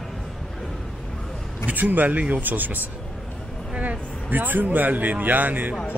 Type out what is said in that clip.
Bütün Berlin yol çalışması. Evet. Bütün Berlin yani.